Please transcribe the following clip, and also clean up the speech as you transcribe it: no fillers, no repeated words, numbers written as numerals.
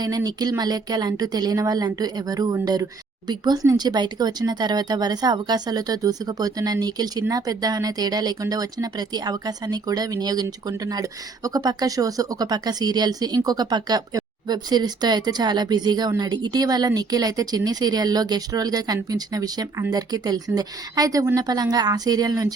నిఖిల్ మలియక్కల్ అంటూ తెలియని వాళ్ళంటూ ఎవరూ ఉండరు. బిగ్ బాస్ నుంచి బయటకు వచ్చిన తర్వాత వరుస అవకాశాలతో దూసుకుపోతున్న నిఖిల్ చిన్న పెద్ద అనే తేడా లేకుండా వచ్చిన ప్రతి అవకాశాన్ని కూడా వినియోగించుకుంటున్నాడు. ఒక పక్క షోస్, ఒక పక్క సీరియల్స్, ఇంకొక పక్క వెబ్ సిరీస్తో అయితే చాలా బిజీగా ఉన్నాడు. ఇటీవల నిఖిల్ అయితే చిన్ని సీరియల్లో గెస్ట్ రోల్గా కనిపించిన విషయం అందరికీ తెలిసిందే. అయితే ఉన్న పళంగా ఆ సీరియల్ నుంచి.